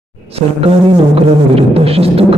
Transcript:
ಸರ್ಕಾರಿ ನೌಕರರ ವಿರುದ್ಧ ಶಿಸ್ತು.